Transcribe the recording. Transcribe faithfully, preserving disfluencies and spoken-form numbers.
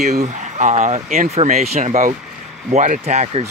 You uh, information about what attackers